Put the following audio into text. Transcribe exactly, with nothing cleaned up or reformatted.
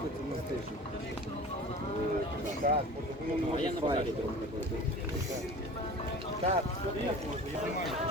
А я на базарі. Так.